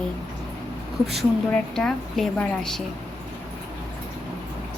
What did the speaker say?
খুব সুন্দর একটা ফ্লেভার আসে।